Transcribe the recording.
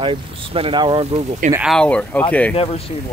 I spent an hour on Google. An hour, okay. I've never seen one.